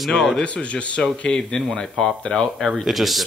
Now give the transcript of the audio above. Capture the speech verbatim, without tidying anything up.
No, this was just so caved in when I popped it out. Everything It just